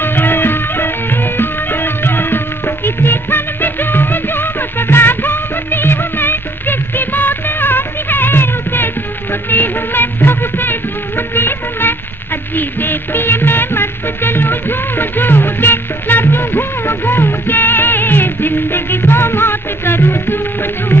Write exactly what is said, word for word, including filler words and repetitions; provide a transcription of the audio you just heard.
इसी क्षण में झूम झूम सदा घूमती हूँ मैं, जिसकी मौत आती है उसे चूमती हूँ मैं, उसे चूमती हूँ मैं। अजी बेपिए मैं मस्त चलूं झूम झूम के, नाचूं घूम घूम के, जिंदगी को मौत करूं चूम चूम।